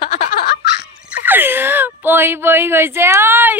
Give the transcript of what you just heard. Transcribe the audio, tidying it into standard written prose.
পঢ়ি পঢ়ি গৈছে ঐ।